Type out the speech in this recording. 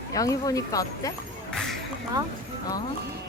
영희 보니까 어때? 나? 어.